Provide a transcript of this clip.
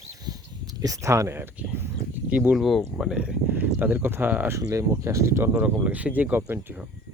স্থানে আর কি। কি বলবো, মানে তাদের কথা আসলে মুখে আসলে একটু অন্যরকম লাগে, সে যে গভর্নমেন্টই হোক।